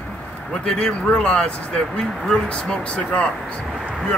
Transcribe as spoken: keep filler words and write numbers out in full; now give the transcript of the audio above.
What they didn't realize is that we really smoke cigars. We are